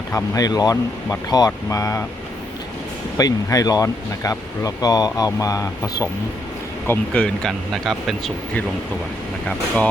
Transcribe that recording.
ทำให้ร้อนมาทอดมา ปิ้งให้ร้อนนะครับ แล้วก็เอามาผสม กลมกลืนกันนะครับ เป็นสูตรที่ลงตัวนะครับก็